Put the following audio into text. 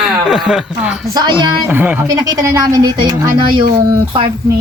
Oh, so ayan, oh, pinakita na namin dito yung ano, yung farm ni.